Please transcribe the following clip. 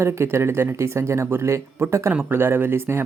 ತೆರಳಿದ ನಟಿ ಸಂಜನಾ ಬುರ್ಲೆ. ಪುಟ್ಟಕ್ಕನ ಮಕ್ಕಳು ಧಾರಾವಾಹಿಯಲ್ಲಿ ಸ್ನೇಹ.